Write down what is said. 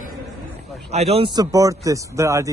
I don't support this, the idea.